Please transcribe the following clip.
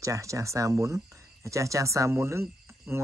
ចាស់ចាស់សាមុនចាស់ចាស់សាមុនហ្នឹង។